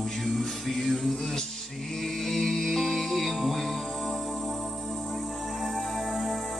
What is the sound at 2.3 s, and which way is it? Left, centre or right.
Music, centre.